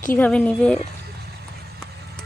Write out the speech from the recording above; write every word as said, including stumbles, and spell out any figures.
কীভাবে নেবে।